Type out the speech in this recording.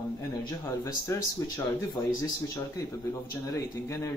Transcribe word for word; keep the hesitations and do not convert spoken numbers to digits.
Energy harvesters, which are devices which are capable of generating energy.